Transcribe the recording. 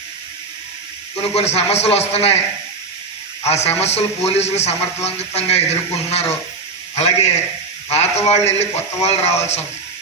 కొన్ని కొన్ని సమస్యలు వస్తున్నాయి. ఆ సమస్యలు పోలీసులు సమర్థవంతంగా ఎదుర్కొంటున్నారు. అలాగే పాత వాళ్ళు వెళ్ళి కొత్త వాళ్ళు రావాల్సి ఉంది.